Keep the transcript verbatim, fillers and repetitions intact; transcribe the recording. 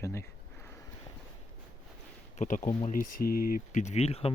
По такому лісі під вільхами.